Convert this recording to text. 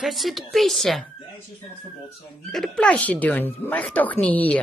Ga zitten pissen. Ga een plasje doen. Mag toch niet hier.